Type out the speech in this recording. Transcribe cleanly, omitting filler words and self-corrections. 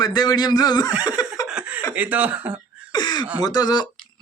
બધે વીડિયો જો. એ તો હું તો જો.